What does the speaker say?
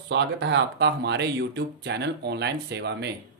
स्वागत है आपका हमारे YouTube channel online सेवा में।